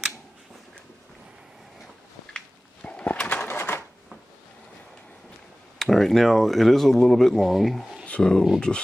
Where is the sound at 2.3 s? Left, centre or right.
Centre.